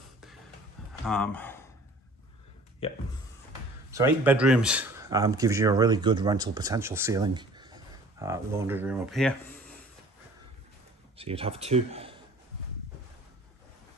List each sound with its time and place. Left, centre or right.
1.0 s speech: centre
3.9 s speech: centre
11.1 s speech: centre